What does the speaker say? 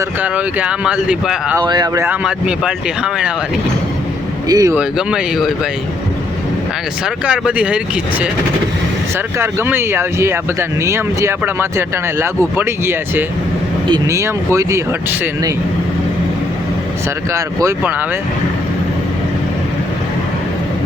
સરકાર હોય કે આમ આદમી હોય, આપણે આમ આદમી પાર્ટી હામેણાવાળી એ હોય, ગમે એ હોય ભાઈ, કારણ કે સરકાર બધી હરખી જ છે. સરકાર ગમે એ આવશે, આ બધા નિયમ જે આપણા માથે અટાણે લાગુ પડી ગયા છે એ નિયમ કોઈ દી હટશે નહીં. સરકાર કોઈ પણ આવે.